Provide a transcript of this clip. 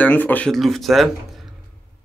W osiedlówce.